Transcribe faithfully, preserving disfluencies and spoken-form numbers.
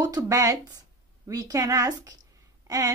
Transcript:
To bed, we can ask. And.